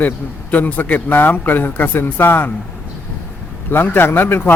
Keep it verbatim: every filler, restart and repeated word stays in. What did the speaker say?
จนสะเก็ดน้ำกระเซ็นซ่าน หลังจากนั้นเป็นความ